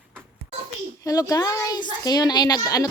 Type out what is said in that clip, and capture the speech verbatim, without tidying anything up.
Hello guys! Ngayon ay nag ano.